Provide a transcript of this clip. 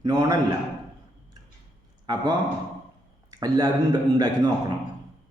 നോണല്ല. അപ്പോൾ എല്ലാവരും ഉണ്ടാക്കി നോക്കണം.